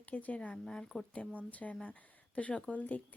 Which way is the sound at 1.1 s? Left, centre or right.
Left.